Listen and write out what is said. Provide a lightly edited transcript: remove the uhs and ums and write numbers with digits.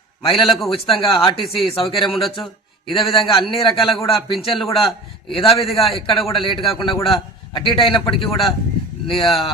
మహిళలకు ఉచితంగా ఆర్టీసీ సౌకర్యం ఉండొచ్చు. ఇదే విధంగా అన్ని రకాల కూడా పింఛన్లు కూడా యథావిధిగా ఎక్కడ కూడా లేట్ కాకుండా కూడా అటు ఇటు అయినప్పటికీ కూడా.